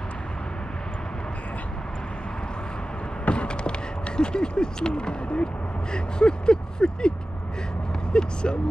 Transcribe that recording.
This little guy, dude. What the freak? He's so